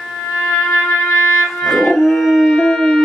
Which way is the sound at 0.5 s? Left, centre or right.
Left.